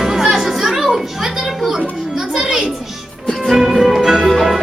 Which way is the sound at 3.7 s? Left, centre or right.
Centre.